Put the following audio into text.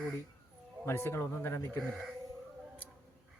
കൂടി മത്സ്യങ്ങളൊന്നും തന്നെ നിൽക്കുന്നില്ല.